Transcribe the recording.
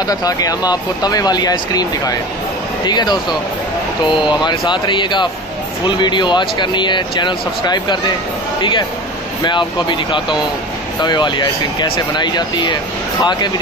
था कि हम आपको तवे वाली आइसक्रीम दिखाएं। ठीक है दोस्तों, तो हमारे साथ रहिएगा, full video watch करनी है, चैनल सब्सक्राइब कर दें। ठीक है, मैं आपको अभी दिखाता हूँ तवे वाली आइसक्रीम कैसे बनाई जाती है, खा के भी।